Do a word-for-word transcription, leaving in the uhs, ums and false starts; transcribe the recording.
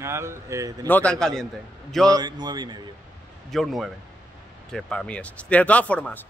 Eh, No tan caliente. Yo nueve, nueve y medio. Yo nueve, que para mí es. De todas formas,